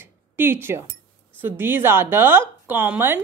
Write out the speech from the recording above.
teacher. So these are the common